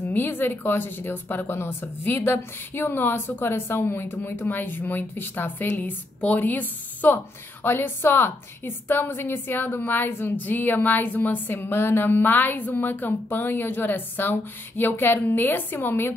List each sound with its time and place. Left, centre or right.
0.1 s a woman's voice: left